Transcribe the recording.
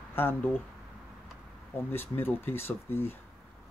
Handle on this middle piece of the